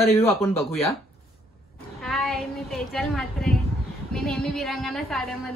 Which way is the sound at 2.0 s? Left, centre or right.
Centre.